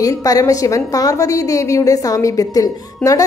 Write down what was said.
Paramashivan പാർവതീദേവിയുടെ സാമീപ്യത്തിൽ.